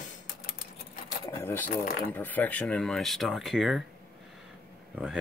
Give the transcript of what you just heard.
I have this little imperfection in my stock here. Go ahead.